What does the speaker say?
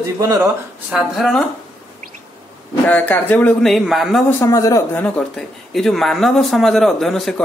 ଜୀବନର ସାଧାରଣ କାର୍ଯ୍ୟାବଳୀକୁ ନେଇ ମାନବ ସମାଜର ଅଧ୍ୟୟନ କରିଥାଏ। ଏଇ ଯୋଉ ମାନବ ସମାଜର ଅଧ୍ୟୟନ ସେ।